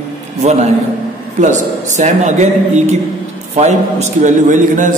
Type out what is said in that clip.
1 आएगा, plus same again e की 5 उसकी वैल्यू वही लिखना है।